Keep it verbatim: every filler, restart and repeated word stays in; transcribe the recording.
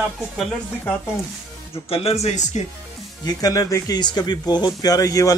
आपको कलर्स दिखाता हूँ, जो कलर्स है इसके, ये कलर देखिए, इसका भी बहुत प्यारा ये वाला।